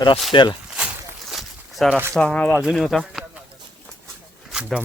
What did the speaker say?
रस्त्याला. असा रस्ता हा बाजूने होता.